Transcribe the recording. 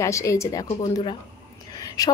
এই যে দেখো বন্ধুরা।